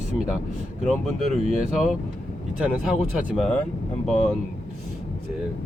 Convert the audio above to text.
있습니다. 그런 분들을 위해서 이 차는 사고차지만 한번 이제